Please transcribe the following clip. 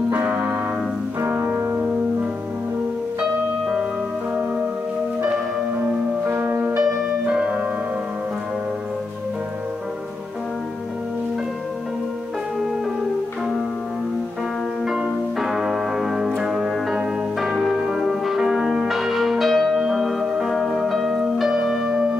(no speech)